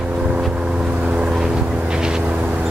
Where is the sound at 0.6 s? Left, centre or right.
Right.